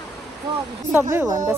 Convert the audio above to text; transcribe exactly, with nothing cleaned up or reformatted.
सबैभन्दा।